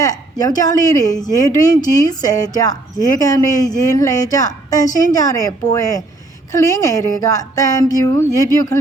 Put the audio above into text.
ယောက်ျားလေးတွေရေတွင်းကြီးဆယ်ကြရေကန်တွေရေလှဲကြသန့်ရှင်းကြတဲ့ပွဲကလေးငယ်တွေကသံဖြူရေဖြူက။